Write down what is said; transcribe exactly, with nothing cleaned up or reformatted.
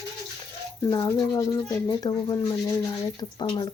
ನಾವು ಯಾವಾಗಲೂ ಬೆಣ್ಣೆ ತೊಗೊಬಂದು ಮನೇಲಿ ನಾವೇ ತುಪ್ಪ.